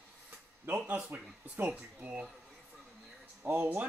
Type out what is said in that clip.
Nope, not swinging. Let's go, big boy. 0-1.